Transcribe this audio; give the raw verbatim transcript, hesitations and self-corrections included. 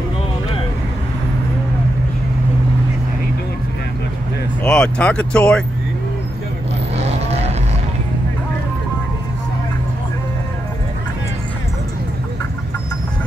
With all that. I ain't doing too damn much of this. Oh, Tonka toy.